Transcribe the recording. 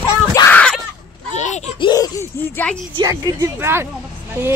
You.